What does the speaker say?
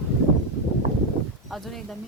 अजून एकदा मी.